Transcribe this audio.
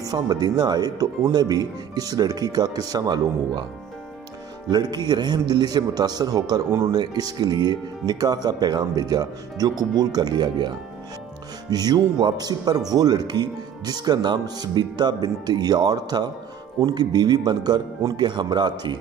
Medina आए तो उन्हें भी इस लड़की का किस्सा मालूम हुआ। लड़की की रहम दिली से मुतासर होकर उन्होंने इसके लिए निकाह का पैगाम भेजा जो कबूल कर लिया गया। यूं वापसी पर वो लड़की जिसका नाम सबीता बिन्त यार था, उनकी बीवी बनकर उनके हमराह थी।